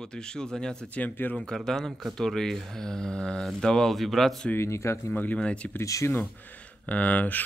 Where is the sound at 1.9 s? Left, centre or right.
Centre.